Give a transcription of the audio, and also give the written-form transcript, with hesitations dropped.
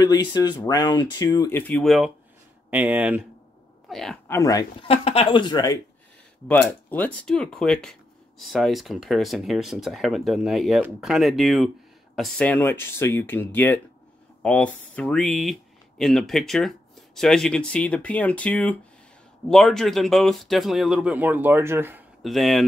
Releases, round two, if you will. And yeah, I'm right. I was right. But let's do a quick size comparison here since I haven't done that yet. We'll kind of do a sandwich so you can get all three in the picture. So as you can see, the PM2, larger than both, definitely a little bit more larger than